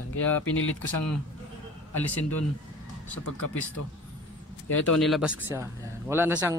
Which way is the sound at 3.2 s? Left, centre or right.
Left.